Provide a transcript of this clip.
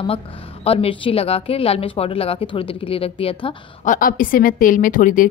नमक और मिर्ची लगा के, लाल मिर्च पाउडर लगा के थोड़ी देर के लिए रख दिया था। और अब इसे मैं तेल में थोड़ी देर।